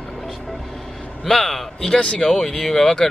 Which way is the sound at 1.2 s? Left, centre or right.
Centre.